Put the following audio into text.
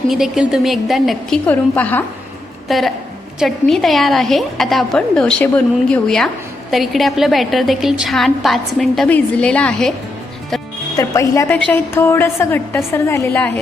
चटणी देखील तुम्ही एकदा नक्की करून पहा. तर चटणी तयार आहे. आता आपण डोसे बनवून घेऊया. तर इकडे आपलं बॅटर देखील छान 5 मिनटं भिजलेलं आहे. तर पहिल्यापेक्षाही थोडंसं घट्टसर झालेलं आहे.